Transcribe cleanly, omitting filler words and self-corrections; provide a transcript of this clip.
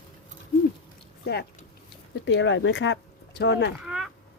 แซ่บ พี่ตีอร่อยไหมครับ โชว์หน่อย ครับ